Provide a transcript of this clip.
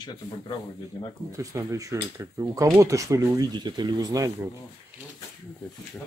Отличаются, бампера вроде одинаковые. Ну, то есть надо еще как-то у кого-то, что ли, увидеть это или узнать. Вот. Это еще.